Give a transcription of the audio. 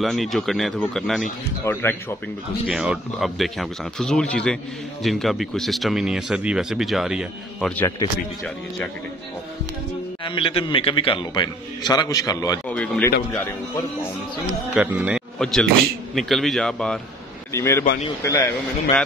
नहीं जो करने थे वो करना नहीं, और डायरेक्ट शॉपिंग में घुस गए हैं। और अब देखें आपके सामने फजूल चीज़ें जिनका भी कोई सिस्टम ही नहीं है। सर्दी वैसे भी जा रही है और जैकेटें खरीदी जा रही है, जैकेटें ऑफ टाइम मिले तो मेकअप भी कर लो भाई, सारा कुछ कर लो। आज हो गया कंप्लीट, अब हम जा रहे हैं ऊपर बाउंसिंग करने। और जल्दी निकल भी जा बाहर, मेहरबानी उत्ते लाया मैनू। मैं।